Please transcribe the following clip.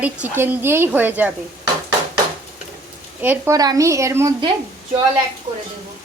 Chicken দিয়েই হয়ে যাবে। এরপর আমি এর মধ্যে জল অ্যাড করে দেব।